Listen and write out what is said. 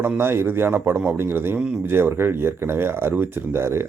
படம் தான் இறுதியான படம் அப்படிங்கிறதையும் விஜய் அவர்கள் ஏற்கனவே அறிவிச்சிருந்தார்.